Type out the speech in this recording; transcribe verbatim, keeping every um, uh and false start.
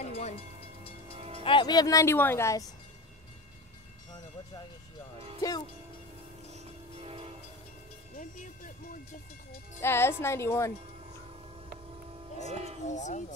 ninety-one. All right, we have ninety-one, guys. Connor, what track is she on? Two. Maybe a bit more difficult. Yeah, that's ninety-one. Is it easy?